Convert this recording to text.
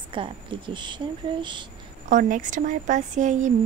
का application brush. और next हमारे पास है ये।